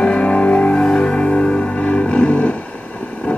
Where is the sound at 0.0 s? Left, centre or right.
Left.